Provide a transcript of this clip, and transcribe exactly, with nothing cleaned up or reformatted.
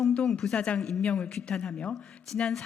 성동 부사장 임명을 규탄하며 지난.